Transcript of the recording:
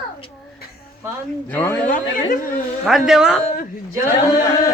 Devam edelim. Hadi devam. Canım.